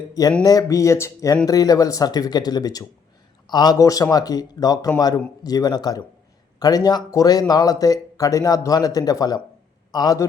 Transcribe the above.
NABH entry level certificate ലഭിച്ചു. ആഘോഷമാക്കി ഡോക്ടർമാരും ജീവനക്കാരും. കഴിഞ്ഞ കുറേ നാളത്തെ കഠിനാധ്വാനത്തിന്റെ ഫലം. ആതുര.